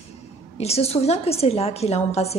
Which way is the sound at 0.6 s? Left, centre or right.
Centre.